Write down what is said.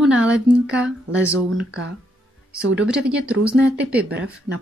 Nálevníka lezounka jsou dobře vidět různé typy brv na.